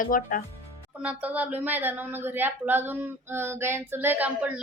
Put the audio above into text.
गोटा. आपण आता चाललोय मैदानावर घरी. आपलं अजून गायांचं लय काम पडलं.